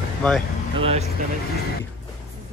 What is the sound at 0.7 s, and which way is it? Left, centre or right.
Speech, centre.